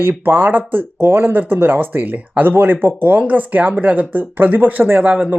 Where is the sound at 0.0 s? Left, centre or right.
Right.